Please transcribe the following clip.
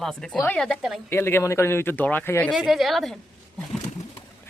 আছে দেখছেন? ওই আর দেখতে নাই। এর লিগে মনে করেন ওই তো দড়া খাইয়া গেছে। এই যে এই যে এলা দেখেন।